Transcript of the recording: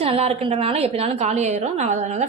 நல்லா இருக்குன்றனால எப்படினாலும் காலி ஆயிரும். நான் அதனால.